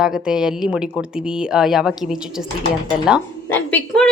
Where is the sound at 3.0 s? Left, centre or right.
Centre.